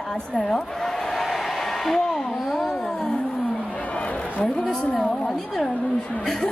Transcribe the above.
아시나요? 우와. 알고 계시네요. 많이들 알고 계시네요.